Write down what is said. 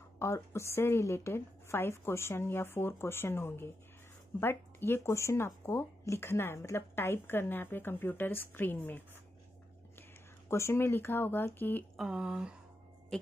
और उससे related 5 question या 4 क्वेश्चन होंगे। बट ये क्वेश्चन आपको लिखना है, मतलब टाइप करना है आपके कंप्यूटर स्क्रीन में। क्वेश्चन में लिखा होगा कि एक